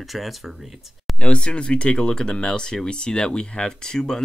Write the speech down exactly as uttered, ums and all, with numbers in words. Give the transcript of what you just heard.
Transfer rates. Now as soon as we take a look at the mouse here, we see that we have two buttons.